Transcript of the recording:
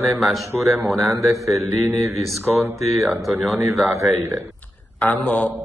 مشهور مانند فلینی، ویسکونتی، آنتونیونی و غیره. اما.